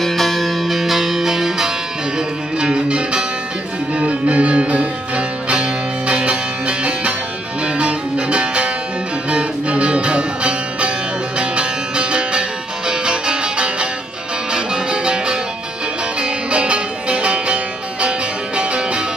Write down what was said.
(no speech)